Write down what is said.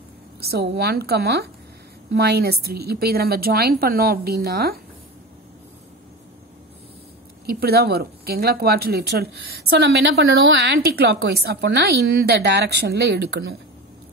So 1, -3. இப்போ இதை நம்ம ஜாயின் பண்ணோம் அப்படின்னா இப்படிதான் வரும். ஓகேங்களா? குவாட்ரிலேட்ரல். ஸோ நம்ம என்ன பண்ணணும்? Anti clock wise அப்படின்னா இந்த டைரக்ஷன்ல எடுக்கணும்.